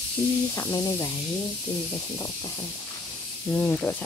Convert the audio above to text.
Ih, sakmene wae iki wis entuk akeh. Untuk.